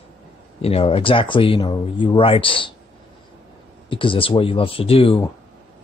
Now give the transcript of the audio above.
You know, exactly, you write because it's what you love to do.